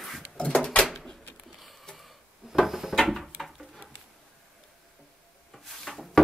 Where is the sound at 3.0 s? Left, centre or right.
Centre.